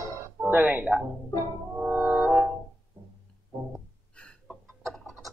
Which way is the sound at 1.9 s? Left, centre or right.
Right.